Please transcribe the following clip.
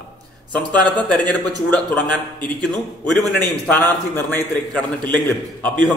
സംസ്ഥാനത്ത് തെരഞ്ഞെടുപ്പ് ചൂട് തുടങ്ങാൻ ഇരിക്കുന്നു. ഒരു മുന്നണിയും സ്ഥാനാർത്ഥി നിർണയത്തിലേക്ക് കടന്നിട്ടില്ലെങ്കിലും അഭ്യൂഹ.